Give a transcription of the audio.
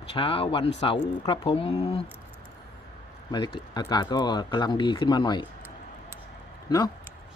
เช้าวันเสาร์ครับผม บรรยากาศก็กำลังดีขึ้นมาหน่อย เนาะ